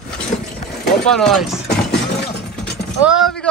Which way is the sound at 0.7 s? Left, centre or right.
Left.